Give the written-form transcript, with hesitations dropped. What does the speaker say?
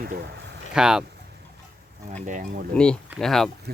ตัว ครับ งานแดงหมดเลย นี่นะครับ